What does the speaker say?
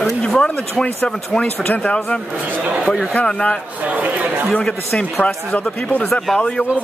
You've run in the 2720s for 10,000, but you're kind of not, you don't get the same press as other people. Does that bother you a little